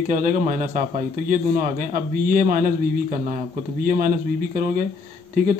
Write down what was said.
क्या हो जाएगा, माइनस ऑफ आई। तो ये दोनों आ गए। अब VA minus VB करना है आपको, तो VA minus VB करोगे, ठीक है।